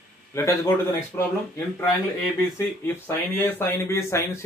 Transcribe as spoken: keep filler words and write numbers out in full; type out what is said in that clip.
Let us go to the next problem. In triangle A B C, if sin A, sin B, sin C.